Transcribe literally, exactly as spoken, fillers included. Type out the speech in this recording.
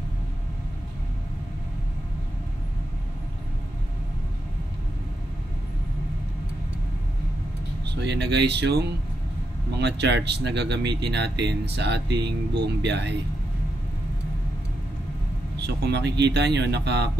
So yan na guys yung mga charts na gagamitin natin sa ating buong biyahe. So kung makikita nyo, naka